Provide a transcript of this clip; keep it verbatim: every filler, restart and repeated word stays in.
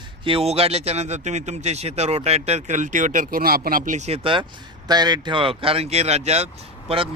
की उघडल्याच्या नंतर तुम्ही तुमचे शेतं रोटावेटर, कल्टिवेटर करून आपण आपले शेतं तयारीत ठेवा, कारण की राज्यात परत.